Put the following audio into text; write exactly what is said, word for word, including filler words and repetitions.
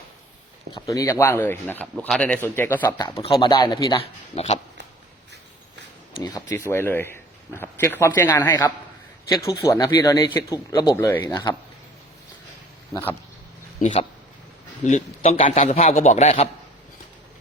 ครับตัวนี้ยังว่างเลยนะครับ ลูกค้าท่านใดสนใจก็สอบถามมันเข้ามาได้นะพี่นะนะครับ นี่ครับสีสวยเลยนะครับ เช็คความใช้งานให้ครับ เช็คทุกส่วนนะพี่ตอนนี้เช็คทุกระบบเลยนะครับ นะครับ นี่ครับ หรือต้องการตามสภาพก็บอกได้ครับ